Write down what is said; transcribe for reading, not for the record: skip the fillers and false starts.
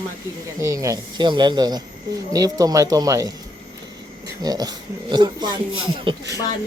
มากินกัน นี่ไง เชื่อมแล้วเลยนะ นี่ตัวใหม่ตัวใหม่ เนี่ย ปวดฟันว่ะบ้าน